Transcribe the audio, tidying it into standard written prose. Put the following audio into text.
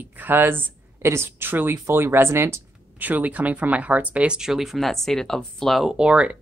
because it is truly fully resonant, truly coming from my heart space, truly from that state of flow, or